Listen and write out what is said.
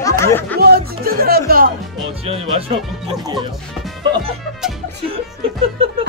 와, 진짜 잘한다. 지연이 마지막 공격이에요.